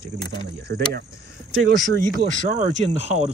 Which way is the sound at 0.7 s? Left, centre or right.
Right.